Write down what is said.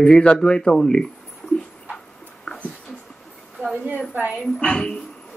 It is Advaita only. So I find, I mean,